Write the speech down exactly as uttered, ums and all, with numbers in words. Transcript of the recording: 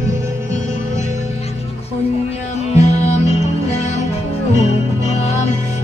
คนงามงามต้องงามคู่ความ